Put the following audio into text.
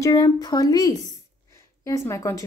Nigerian police. Yes, my country.